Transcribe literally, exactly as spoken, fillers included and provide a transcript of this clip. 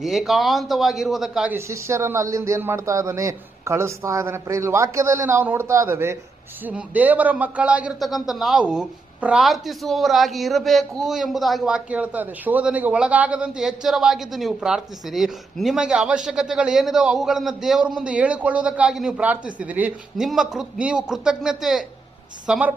ಏಕಾಂತವಾಗಿರುವುದಕ್ಕಾಗಿ ಶಿಷ್ಯರನ್ನು ಅಲ್ಲಿಂದ ಏನು ಮಾಡ್ತಾ ಇದ್ದಾನೆ? ಕಳಿಸ್ತಾ ಇದ್ದಾನೆ. ಪ್ರಿಯ, ವಾಕ್ಯದಲ್ಲಿ ನಾವು ನೋಡ್ತಾ ಇದ್ದೇವೆ, ಶಿ- ದೇವರ ಮಕ್ಕಳಾಗಿರ್ತಕ್ಕಂಥ ನಾವು ಪ್ರಾರ್ಥಿಸುವವರಾಗಿ ಇರಬೇಕು ಎಂಬುದಾಗಿ ವಾಕ್ಯ ಹೇಳ್ತಾ ಇದೆ. ಶೋಧನೆಗೆ ಒಳಗಾಗದಂತೆ ಎಚ್ಚರವಾಗಿದ್ದು ನೀವು ಪ್ರಾರ್ಥಿಸಿರಿ. ನಿಮಗೆ ಅವಶ್ಯಕತೆಗಳು ಏನಿದಾವೋ ಅವುಗಳನ್ನು ದೇವರ ಮುಂದೆ ಹೇಳಿಕೊಳ್ಳುವುದಕ್ಕಾಗಿ ನೀವು ಪ್ರಾರ್ಥಿಸಿದಿರಿ. ನಿಮ್ಮ ಕೃ ನೀವು ಕೃತಜ್ಞತೆ ಸಮರ್ಪ.